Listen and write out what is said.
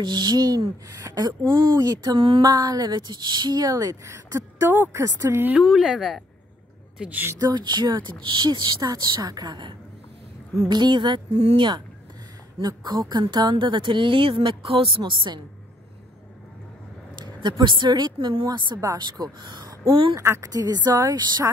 Energjinë e ujit, të maleve, të qiellit, të tokës, të luleve, të çdo gjë, të gjithë shtatë chakrave. Mblidhet një në kokën tënde dhe të lidh me kozmosin. Dhe përsërit me mua së bashku. Unë aktivizoj.